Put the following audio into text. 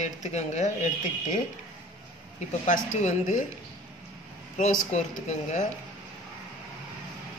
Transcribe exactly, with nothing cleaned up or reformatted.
எடுத்துக்கோங்க. எடுத்துக்கிட்டு இப்போ ஃபஸ்ட்டு வந்து ரோஸ் கோர்த்துக்கோங்க.